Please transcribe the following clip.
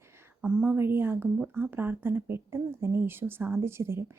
അമ്മ വഴിയാകുമ്പോൾ ആ പ്രാർത്ഥന പെട്ടെന്ന് തന്നെ ഈശോ സാധിച്ചു തരും.